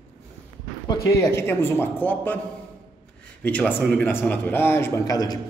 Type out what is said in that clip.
Ok, aqui temos uma copa, ventilação e iluminação naturais, bancada de